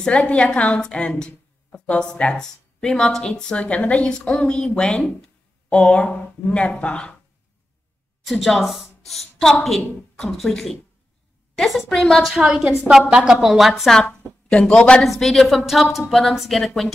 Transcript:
Select the account, and of course that's pretty much it. So you can either use only when or never to just stop it completely. This is pretty much how you can stop backup on WhatsApp. You can go over this video from top to bottom to get acquainted.